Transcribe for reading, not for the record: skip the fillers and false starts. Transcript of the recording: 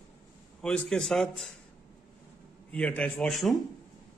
और इसके साथ ये अटैच वॉशरूम।